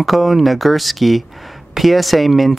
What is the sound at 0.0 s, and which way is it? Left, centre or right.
Speech, centre.